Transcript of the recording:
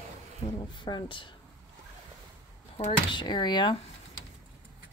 Little front porch area.